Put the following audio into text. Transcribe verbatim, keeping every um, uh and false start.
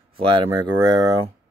Vladimir Guerrero.